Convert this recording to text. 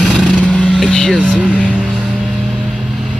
Ai, Jesus.